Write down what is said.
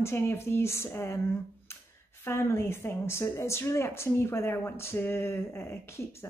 Any of these family things, so it's really up to me whether I want to keep them.